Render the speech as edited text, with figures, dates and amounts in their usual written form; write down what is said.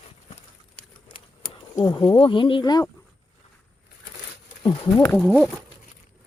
โอ้โห เห็นอีกแล้ว โอ้โห โอ้โห